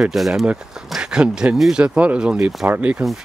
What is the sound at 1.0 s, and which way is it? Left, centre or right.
Speech, centre.